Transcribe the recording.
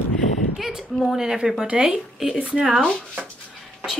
Good morning, everybody. It is now